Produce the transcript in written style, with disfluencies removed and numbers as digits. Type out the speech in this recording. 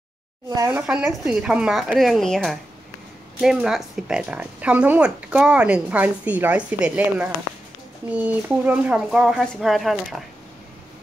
แล้วนะคะหนังสือธรรมะเรื่องนี้ค่ะ เล่มละ 18 บาททำทั้งหมดก็ 1,411 เล่มนะคะ มีผู้ร่วมทำก็ 55 ท่านค่ะ